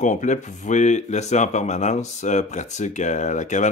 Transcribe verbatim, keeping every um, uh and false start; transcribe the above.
Complet, vous pouvez laisser en permanence, euh, pratique à la cabane.